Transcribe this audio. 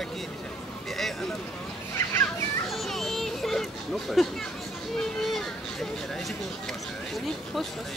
Kiinni sen. Ei, älä. Nopeasti. Ei se kurkkua syö. Ei se. Niin, hus, hus.